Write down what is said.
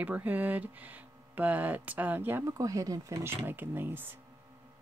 Neighborhood. But yeah, I'm going to go ahead and finish making these.